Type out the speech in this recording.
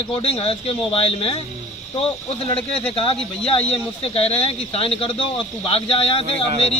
Recording है उसके mobile में। तो उस लड़के से कहा कि भैया ये मुझसे कह रहे हैं कि साइन कर दो और तू भाग जा यहाँ से, अब मेरी।